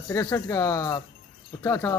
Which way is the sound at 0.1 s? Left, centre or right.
Centre.